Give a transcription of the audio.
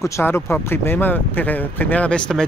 Escuchado por primera vez de.